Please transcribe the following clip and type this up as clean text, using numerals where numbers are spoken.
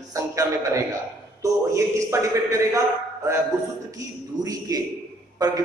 संख्या में बनेगा। तो ये किस पर डिपेंड करेगा? गुणसूत्र की दूरी के पर।